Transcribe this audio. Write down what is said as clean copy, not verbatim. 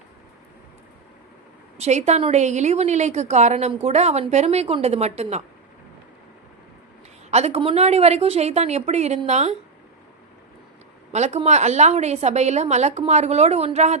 ஷைத்தானுடைய இழிவு நிலைக்கு காரணம் கூட அவன் பெருமை கொண்டது மட்டும்தான். அதுக்கு முன்னாடி வரைக்கும் ஷைத்தான் எப்படி இருந்தான்? மலக்குமார் அல்லாஹுடைய சபையில மலக்குமார்களோடு ஒன்றாக